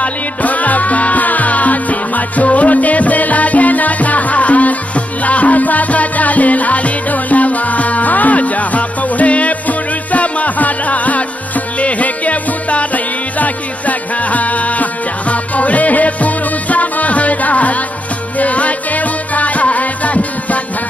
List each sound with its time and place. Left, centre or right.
0.0 s music: left